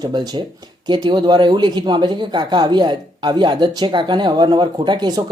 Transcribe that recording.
છે કે તેઓ દ્વારા એવું લેખિતમાં આવે છે કે કાકા આવી આદત છે, કાકાને અવારનવાર ખોટા કેસો.